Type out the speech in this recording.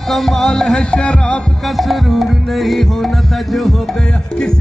कमाल है शराब का सुरूर नहीं होना था जो हो गया। किसी।